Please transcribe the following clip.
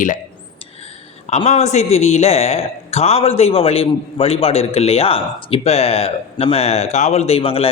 அமாவாசை திதியில் காவல் தெய்வ வழிபாடு இருக்கு இல்லையா? இப்போ நம்ம காவல் தெய்வங்களை